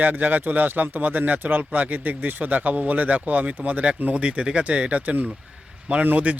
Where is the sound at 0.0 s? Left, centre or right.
Right.